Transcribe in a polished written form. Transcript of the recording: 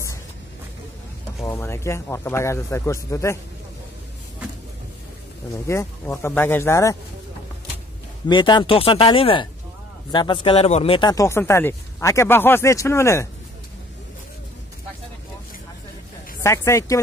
Xo'p, mana aka, orqa bagajni sizlarga ko'rsatib o'tay. Mana aka, orqa bagajlari metan 90 talikmi? Zapaskalari bor, metan 90 talik. Aka, bahosi nechi pul buni? 82.